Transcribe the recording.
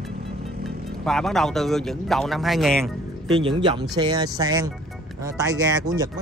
Và bắt đầu từ những đầu năm 2000, khi những dòng xe sang tay ga của Nhật.